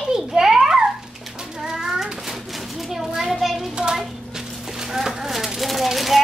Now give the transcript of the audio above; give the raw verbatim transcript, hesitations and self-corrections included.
Baby girl? Uh-huh. You didn't want a baby boy? Uh-uh. You want a baby girl?